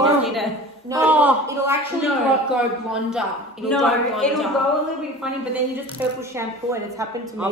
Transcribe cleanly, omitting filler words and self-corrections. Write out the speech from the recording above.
No, it'll actually go blonder. It'll go a little bit funny, but then you just purple shampoo and it's happened to me.